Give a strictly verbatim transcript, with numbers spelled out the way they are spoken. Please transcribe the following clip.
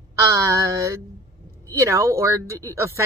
Uh, you know, or offend.